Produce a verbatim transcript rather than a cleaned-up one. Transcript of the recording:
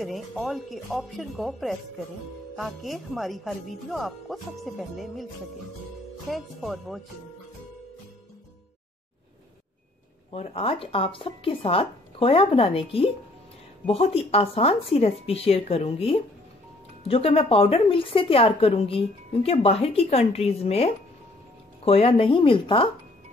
करें, ऑल के ऑप्शन को प्रेस करें ताकि हमारी हर वीडियो आपको सबसे पहले मिल सके। Thanks for watching. और आज आप सबके साथ खोया बनाने की बहुत ही आसान सी रेसिपी शेयर करूंगी, जो कि मैं पाउडर मिल्क से तैयार करूंगी, क्योंकि बाहर की कंट्रीज में खोया नहीं मिलता।